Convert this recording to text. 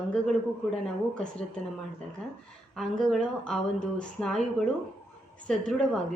ಅಂಗಗಳಿಗೂ ಕೂಡ ನಾವು ಕಸರತ್ತನ್ನು ಮಾಡಿದಾಗ ಆ ಅಂಗಗಳು, ಆ ಒಂದು ಸ್ನಾಯುಗಳು ಸದೃಢವಾಗಿ.